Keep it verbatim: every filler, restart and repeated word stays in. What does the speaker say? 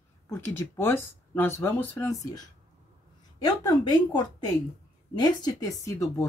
porque depois nós vamos franzir. Eu também cortei neste tecido